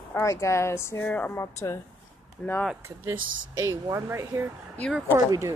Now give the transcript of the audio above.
Alright guys, here I'm about to knock this A1 right here. You record, we do.